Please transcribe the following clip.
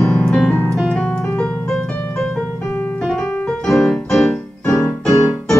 (no speech)